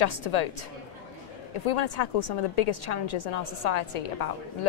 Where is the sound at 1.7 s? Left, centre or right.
Left.